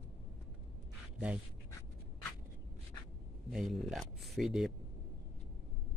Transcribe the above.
Đây là phi điệp.